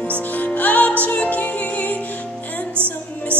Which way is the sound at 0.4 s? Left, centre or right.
Left.